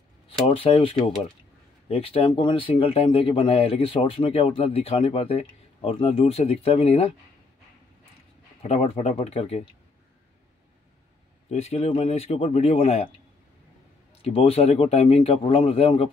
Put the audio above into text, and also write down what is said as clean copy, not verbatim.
Shorts है उसके ऊपर। एक टाइम को मैंने सिंगल टाइम दे के बनाया है, लेकिन शॉर्ट्स में क्या उतना दिखा नहीं पाते और उतना दूर से दिखता भी नहीं ना, फटाफट फटाफट करके। तो इसके लिए मैंने इसके ऊपर वीडियो बनाया कि बहुत सारे को टाइमिंग का प्रॉब्लम रहता है, उनका।